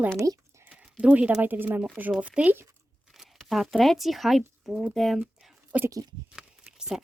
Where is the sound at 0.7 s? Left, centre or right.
Right.